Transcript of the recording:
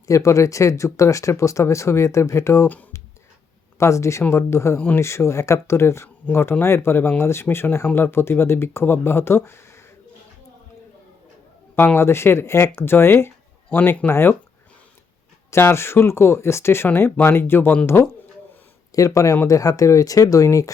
এরপর রয়েছে যুক্তরাষ্ট্রের প্রস্তাবে সোভিয়েতের ভেটো, 5 ডিসেম্বর 1971-এর ঘটনা। এরপরে বাংলাদেশ মিশনে হামলার প্রতিবাদে বিক্ষোভ অব্যাহত। বাংলাদেশের এক জয়ে অনেক নায়ক। 4 শুল্ক স্টেশনে বাণিজ্য বন্ধ। এরপরে আমাদের হাতে রয়েছে দৈনিক।